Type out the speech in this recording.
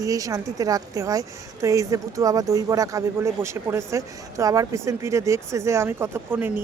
দিয়েই শান্তিতে রাখতে হয়। তো এই যে পুতু আবার দই বড়া খাবে বলে বসে পড়েছে। তো আবার পিছন ফিরে দেখছে যে আমি কতক্ষণে নিয়ে।